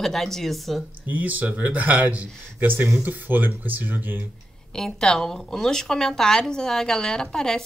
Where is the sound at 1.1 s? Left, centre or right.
Right.